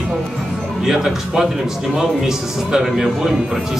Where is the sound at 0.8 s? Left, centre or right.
Centre.